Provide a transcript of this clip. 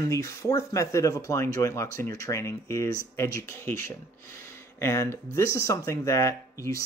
And the fourth method of applying joint locks in your training is education. And this is something that you